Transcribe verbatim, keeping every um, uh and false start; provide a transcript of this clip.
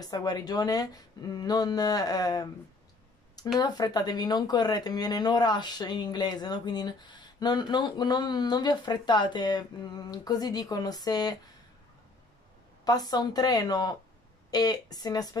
Questa guarigione, non, eh, non affrettatevi, non correte, mi viene no rush in inglese, no? Quindi non, non, non, non vi affrettate, mm, così dicono, se passa un treno e se ne aspettate.